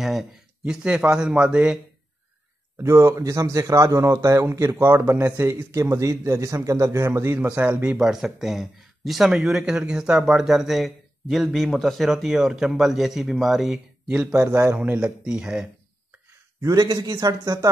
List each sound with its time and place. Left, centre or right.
0.0 s a man's voice: centre
2.8 s speech: right
7.5 s speech: centre
8.0 s speech: centre
14.5 s speech: right
14.8 s speech: centre
16.6 s speech: right